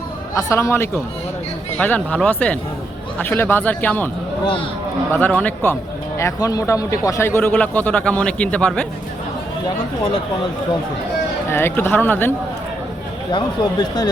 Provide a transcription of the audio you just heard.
আসসালামু আলাইকুম ভাইজান, ভালো আছেন? আসলে বাজার কেমন? কম। বাজার অনেক কম। এখন মোটামুটি কষাই গরুগুলা কত টাকা মনে কিনতে পারবে? এখন তো অনেক কম চলছে। একটু ধারণা দেন। এখন 24।